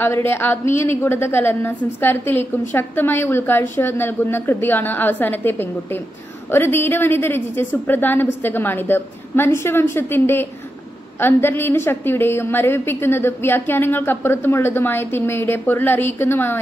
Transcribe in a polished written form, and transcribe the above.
അവരുടെ ആത്മീയ നിഗൂഢത കലർന്ന സംസ്കാരത്തിലേക്കും ശക്തമായ ഉൾക്കാഴ്ച നൽകുന്ന കൃതിയാണ് അവസാനത്തെ പെൺകുട്ടി. ഒരു ധീരവനിത രചിച്ച സുപ്രധാന പുസ്തകമാണിത്. മനുഷ്യവംശത്തിന്റെ അന്തർലീന ശക്തിയുടെയും മരവിപ്പിക്കുന്നതും വ്യാഖ്യാനങ്ങൾക്കപ്പുറത്തുമുള്ളതുമായ തിന്മയുടെ പൊരുളറിയിക്കുന്നതുമായ.